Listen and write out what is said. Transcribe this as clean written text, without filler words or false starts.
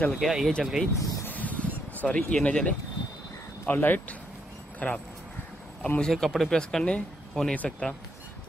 जल गया, ये जल गई, सॉरी ये नहीं जले, और लाइट ख़राब। अब मुझे कपड़े प्रेस करने हो नहीं सकता।